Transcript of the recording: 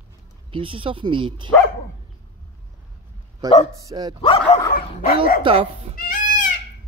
Pieces of meat, but it's a little tough.